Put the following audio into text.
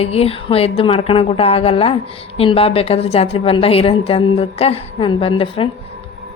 ಎದ್ದು ಮಾಡ್ಕೊಳಕ್ಕೆ ಊಟ ಆಗಲ್ಲ, ನೀನು ಬಾ, ಬೇಕಾದ್ರೆ ಜಾತ್ರೆ ಬಂದಾಗ ಇರಂತೆ ಅಂದಕ್ಕೆ ನಾನು ಬಂದೆ ಫ್ರೆಂಡ್.